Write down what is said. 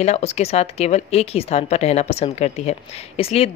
उसके साथ केवल एक ही स्थान पर रहना पसंद करती है। इसलिए।